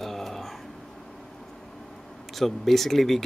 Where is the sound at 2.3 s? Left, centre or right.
Centre.